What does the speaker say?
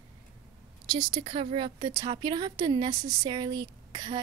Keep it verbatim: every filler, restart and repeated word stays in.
Just to cover up the top. You don't have to necessarily cut.